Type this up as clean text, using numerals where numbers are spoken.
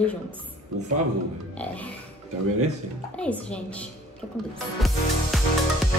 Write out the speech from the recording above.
Juntos. Por favor. É. Tá merecendo. É isso, gente. Fica com Deus.